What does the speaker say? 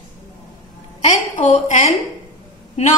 N-O-N,